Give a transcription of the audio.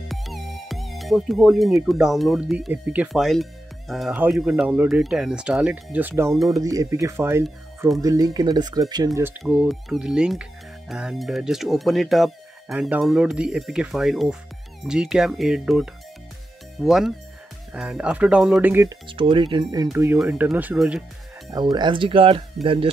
First of all, you need to download the APK file. How you can download it and install it? Just download the APK file from the link in the description. Just go to the link and just open it up and download the APK file of Gcam 8.1. And after downloading it, store it into your internal storage or SD card. Then just